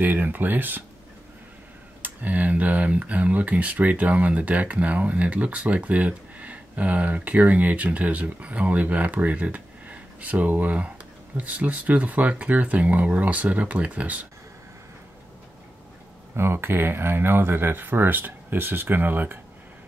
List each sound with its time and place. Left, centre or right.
0.0 s speech: right
2.0 s speech: right
16.3 s speech: right